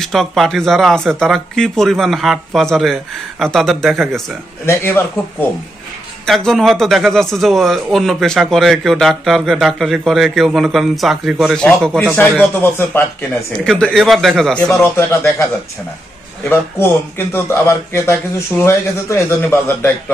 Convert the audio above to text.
Stock party যারা আছে তারা কি পরিমাণ হাট বাজারে তাদের দেখা গেছে? না, এবার খুব কম। একজন হয়তো দেখা যাচ্ছে যে অন্য পেশা করে, কেউ ডাক্তারি করে, কেউ মনে করেন চাকরি করে, শিক্ষকতা করে। গত বছর পাট কিনেছে, কিন্তু এবার দেখা যাচ্ছে এবার অত এটা দেখা যাচ্ছে না, এবার কম। কিন্তু আবার ক্রেতা কিছু শুরু হয়ে গেছে, তো এই জন্য বাজারটা একটু।